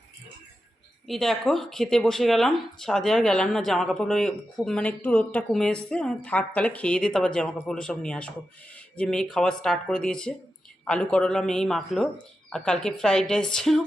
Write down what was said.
এই দেখো খেতে বসে গেলাম, ছাদে আর গেলাম না, জামা কাপড়গুলো খুব মানে একটু রোদটা কমে এসছে, আমি থাক তাহলে খেয়ে দিয়ে তারপর জামা কাপড়গুলো সব নিয়ে আসবো। যে মেয়ে খাওয়া স্টার্ট করে দিয়েছে, আলু করলা মেয়েই মাখলো, আর কালকে ফ্রাইড রাইস ছিল।